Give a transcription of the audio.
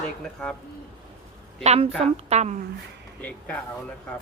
เล็กนะครับ ตำส้มตำ เด็กกะเอานะครับ